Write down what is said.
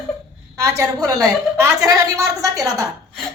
आचार्य बोलवलाय, आचार्याला निवार्थ जातील आता.